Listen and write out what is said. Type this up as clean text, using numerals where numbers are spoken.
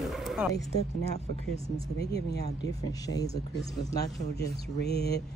They stepping out for Christmas, so they giving y'all different shades of Christmas, not your just red.